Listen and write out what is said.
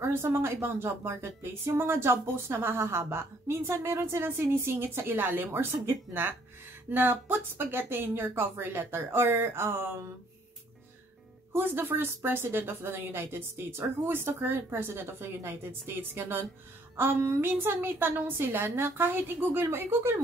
Or sa mga ibang job marketplace, yung mga job post na mahahaba, minsan meron silang sinisingit sa ilalim or sa gitna na "Put spaghetti in your cover letter" or "Who is the first president of the United States?" or "Who is the current president of the United States?" Ganon. Minsan may tanong sila na kahit i-google mo.